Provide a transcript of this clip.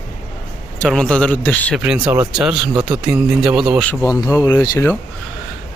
চরমন্তাজের উদ্দেশ্যে প্রিন্স আওলাদ 4 গত 3 দিন যাবৎ অবশ্য বন্ধ রয়েছিল।